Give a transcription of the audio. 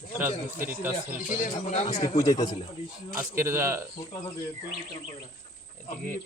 রাজমিস্ত্রির কাজ হেল্প করে। আজকে কই যাইতেছিলে? আজকের যা এদিকে।